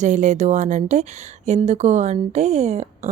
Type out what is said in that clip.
చేయలేదు అని అంటే, ఎందుకు అంటే.